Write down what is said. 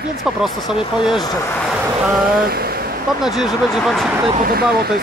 Więc po prostu sobie pojeżdżę. Mam nadzieję, że będzie Wam się tutaj podobało. To jest